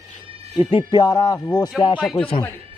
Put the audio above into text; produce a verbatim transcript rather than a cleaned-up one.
इतनी प्यारा वो स्क्वैश है कोई।